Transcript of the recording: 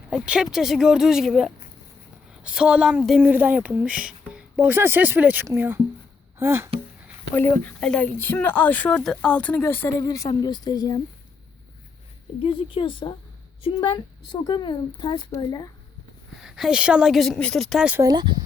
Kepçesi gördüğünüz gibi sağlam demirden yapılmış. Baksana ses bile çıkmıyor. Heh. Ali, şimdi şurada altını gösterebilirsem göstereceğim. Gözüküyorsa. Çünkü ben sokamıyorum ters böyle. İnşallah gözükmüştür ters böyle.